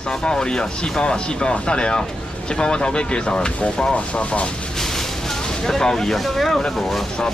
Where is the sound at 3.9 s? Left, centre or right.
Left.